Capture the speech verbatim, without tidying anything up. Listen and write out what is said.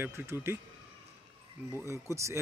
टूटी कुछ।